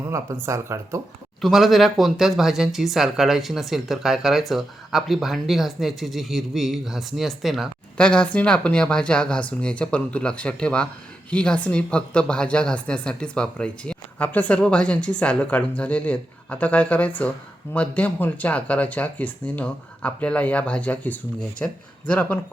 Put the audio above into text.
म्हणून आपण साल काढतो. तुम्हाला जर या कोणत्याच भाज्यांची साल काढायची नसेल तर काय करायचं, आपली भांडी घासण्याची जी हिरवी घासणी असते ना, त्या घासणीनं आपण या भाज्या घासून घ्यायच्या. परंतु लक्षात ठेवा, ही घासणी फक्त भाज्या घासण्यासाठीच वापरायची. आपल्या सर्व भाज्यांची सालं काढून झालेली आहेत. आता काय करायचं, मध्यम होलच्या आकाराच्या किसणीनं आपल्याला या भाज्या किसून घ्यायच्यात. जर आपण